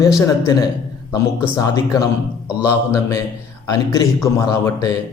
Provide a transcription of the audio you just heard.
ഗവേഷണത്തിന് നമുക്ക് സാധിക്കണം. അള്ളാഹു നമ്മെ അനുഗ്രഹിക്കുമാറാവട്ടെ.